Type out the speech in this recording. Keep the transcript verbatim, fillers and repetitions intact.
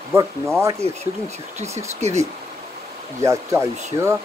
But not exceeding sixty six K V. याचं आयुष्य.